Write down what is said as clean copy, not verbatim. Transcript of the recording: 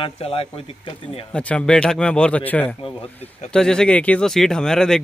चला, कोई दिक्कत ही नहीं। अच्छा, बैठक में बहुत अच्छे है। बहुत दिक्कत। तो जैसे कि एक ही तो सीट हमारे देख।